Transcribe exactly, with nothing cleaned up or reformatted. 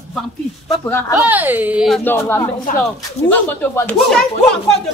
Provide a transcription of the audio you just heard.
Vampire, pas pour Hey, non, la maison. Tu vas encore te voir devant. Encore.